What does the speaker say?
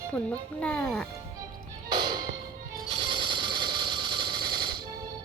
ผลมากหน้า